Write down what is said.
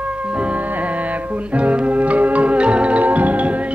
แม่คุณเอ๋ย